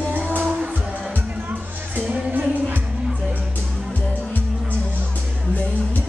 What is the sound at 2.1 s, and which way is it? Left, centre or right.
Music, right.